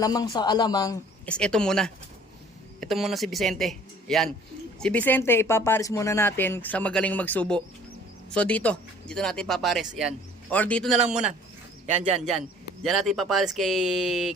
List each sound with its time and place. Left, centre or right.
0.0 s speech: centre
11.9 s speech: right
12.8 s speech: centre